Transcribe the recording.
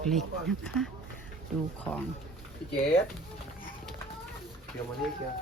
เหล็กนะคะ ดูของ พี่เจส เดี๋ยวมานี่เชียว